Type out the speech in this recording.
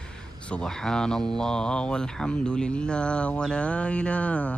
سبحان الله والحمد لله ولا إله.